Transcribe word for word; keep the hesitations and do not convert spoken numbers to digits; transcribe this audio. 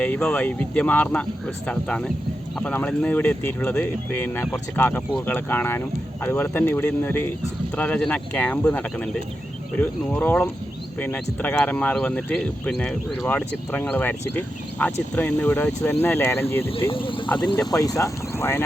ജൈവ വൈവിധ്യമാർന്ന ഒരു സ്ഥലത്താണ്. അപ്പോൾ നമ്മളിന്ന് ഇവിടെ എത്തിയിട്ടുള്ളത് പിന്നെ കുറച്ച് കാക്കപ്പൂക്കളെ കാണാനും അതുപോലെ തന്നെ ഇവിടെ ഇന്നൊരു ചിത്രരചന ക്യാമ്പ് നടക്കുന്നുണ്ട്. ഒരു നൂറോളം പിന്നെ ചിത്രകാരന്മാർ വന്നിട്ട് പിന്നെ ഒരുപാട് ചിത്രങ്ങൾ വരച്ചിട്ട് ആ ചിത്രം ഇന്ന് ഇവിടെ വെച്ച് തന്നെ ലേലം ചെയ്തിട്ട് അതിന്റെ പൈസ വയനാട്.